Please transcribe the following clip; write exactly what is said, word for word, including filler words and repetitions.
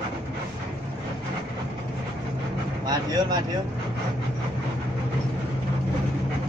Madiun, Madiun.